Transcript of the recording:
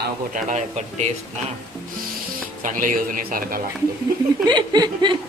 नाव घोटाळा आहे, पण टेस्ट ना चांगल्या योजनेसारखा लागतो.